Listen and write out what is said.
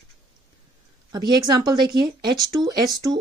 अब ये एग्जाम्पल देखिए, H2S2O।